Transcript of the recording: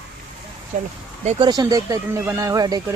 चलो, डेकोरेशन देखते हैं, तुमने बनाया हुआ डेकोरेशन.